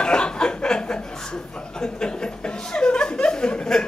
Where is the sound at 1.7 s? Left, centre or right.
Centre.